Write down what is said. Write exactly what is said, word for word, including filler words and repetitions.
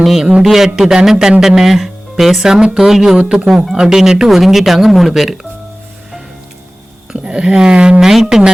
முடியாட்டி தானே தண்டனை, பேசாம தோல்வியை ஒத்துக்கும் அப்படின்னுட்டு ஒதுங்கிட்டாங்க மூணு பேர். நைட்டு.